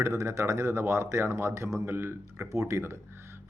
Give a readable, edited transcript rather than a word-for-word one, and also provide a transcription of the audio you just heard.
തടഞ്ഞതെന്ന വാർത്തയാണ് മാധ്യമങ്ങൾ റിപ്പോർട്ട് ചെയ്യുന്നത്.